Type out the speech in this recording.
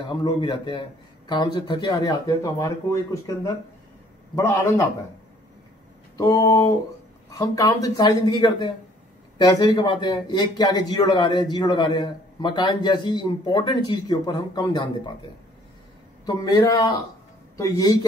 हम लोग भी रहते हैं, काम से थके हारे आते हैं, तो हमारे को एक उसके अंदर बड़ा आनंद आता है। तो हम काम तो सारी जिंदगी करते हैं, पैसे भी कमाते हैं, एक के आगे जीरो लगा रहे हैं, जीरो लगा रहे हैं, मकान जैसी इंपॉर्टेंट चीज के ऊपर हम कम ध्यान दे पाते हैं। तो मेरा तो यही।